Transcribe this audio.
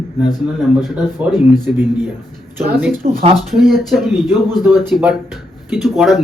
National ambassador for UNICEF India. চলো next. একটু fast হয়ে যাচ্ছে, আমি নিজেও বুঝতে পারছি, বাট কিছু করার।